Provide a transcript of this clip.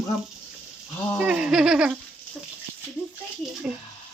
घाम. हा. दिसतंय की.